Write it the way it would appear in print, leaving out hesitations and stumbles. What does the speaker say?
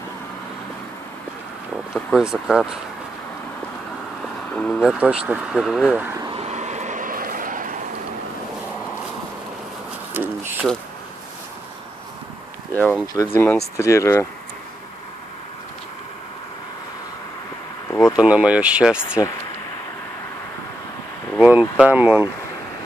Вот такой закат. У меня точно впервые. И еще я вам продемонстрирую. Вот оно, мое счастье. Вон там он.